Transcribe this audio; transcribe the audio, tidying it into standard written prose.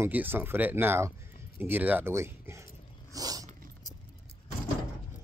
Get something for that now and get it out the way.